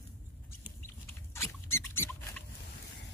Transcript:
(no speech)